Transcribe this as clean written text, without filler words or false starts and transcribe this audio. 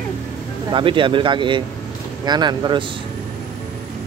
Tapi diambil kaki nganan terus.